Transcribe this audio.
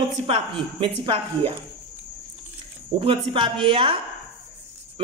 Yon ti papye, men ti papye a. Ou pran ti papye a.